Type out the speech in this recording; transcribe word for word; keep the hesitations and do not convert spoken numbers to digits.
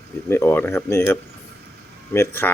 บิดไม่ออกนะครับนี่ครับ เม็ดขา